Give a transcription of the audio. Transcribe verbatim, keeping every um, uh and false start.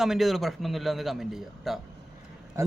Comment ചെയ്തോളൂ, പ്രശ്നമൊന്നുമില്ല എന്ന് കമന്റ് ചെയ്യുക കേട്ടോ.